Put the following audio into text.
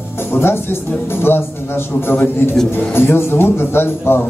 У нас есть классный наш руководитель. Ее зовут Наталья Павловна.